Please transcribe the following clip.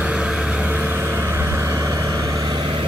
(no speech)